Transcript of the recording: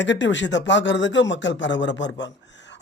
Negative விஷயத்தை பார்க்குறதுக்கு மக்கள் பரபரப்பாக இருப்பாங்க.